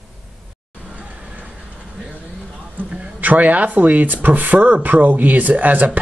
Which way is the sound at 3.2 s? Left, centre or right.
Right.